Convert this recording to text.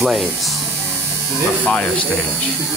Flames. The fire stage.